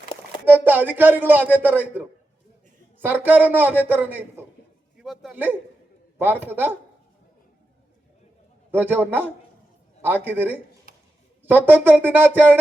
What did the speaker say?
ಇದ್ದಂತ ಅಧಿಕಾರಿಗಳು ಅದೇ ತರ ಇದ್ರು, ಸರ್ಕಾರನೂ ಅದೇ ತರನೇ ಇತ್ತು. ಇವತ್ತಲ್ಲಿ ಭಾರತದ ಧ್ವಜವನ್ನ ಹಾಕಿದಿರಿ. ಸ್ವತಂತ್ರ ದಿನಾಚರಣೆ.